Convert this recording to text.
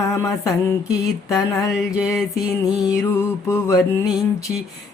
నామ సంకీర్తనల్ చేసి నీరూపు వర్ణించి.